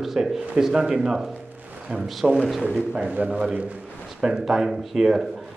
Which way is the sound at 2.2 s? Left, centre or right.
Centre.